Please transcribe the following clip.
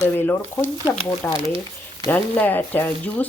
தேவையில்லை, ஒரு கொஞ்சம் போட்டாலே நல்ல ஜூஸ்.